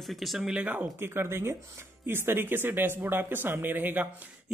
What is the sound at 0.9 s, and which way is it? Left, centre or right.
Speech, right.